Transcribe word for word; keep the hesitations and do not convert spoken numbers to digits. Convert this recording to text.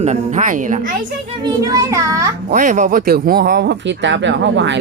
นั่นให้ล่ะ ไอ้ใช่ก็มีด้วยเหรอ โอ้ยบ่บ่ถึงหัวเฮาบ่ผิดตาแล้วเฮาบ่ให้。